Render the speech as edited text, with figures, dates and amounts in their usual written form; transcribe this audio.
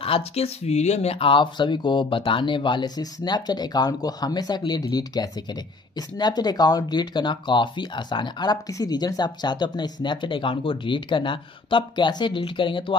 आज के इस वीडियो में आप सभी को बताने वाले से स्नैपचैट अकाउंट को हमेशा के लिए डिलीट कैसे करें। Snapchat account delete करना काफ़ी आसान है और आप किसी रीजन से आप चाहते हो अपना स्नैपचैट अकाउंट को डिलीट करना तो आप कैसे डिलीट करेंगे, तो।